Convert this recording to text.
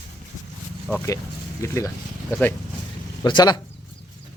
Okay, घेतली का? कसं आहे? बरं, चला.